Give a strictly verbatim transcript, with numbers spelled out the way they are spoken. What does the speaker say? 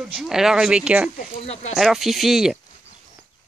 Alors Rebecca, alors Fifi.